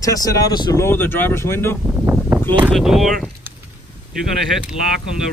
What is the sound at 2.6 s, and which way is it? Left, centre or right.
Speech, centre.